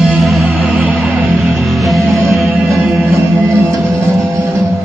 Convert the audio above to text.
(no speech)